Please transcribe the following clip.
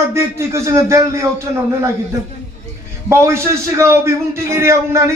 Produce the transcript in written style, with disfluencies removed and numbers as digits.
बेक्तिखौ जोङो दिल्लीयाव थिनहरनो नागिरदों। बावैसो सिगाङाव बिबुंथिगिरिया बुंनानै।